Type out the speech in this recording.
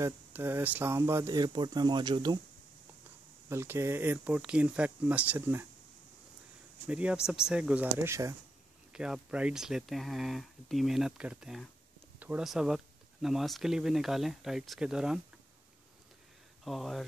Islamabad airport में मौजूद हूँ, बल्कि एयरपोर्ट की इनफैक्ट मस्जिद में। मेरी आप सबसे गुजारिश है कि आप राइड्स लेते हैं, इतनी मेहनत करते हैं, थोड़ा सा वक्त नमाज के लिए भी निकालें राइड्स के दौरान। और।